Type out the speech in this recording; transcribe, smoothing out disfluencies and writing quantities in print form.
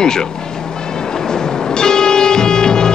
Angel.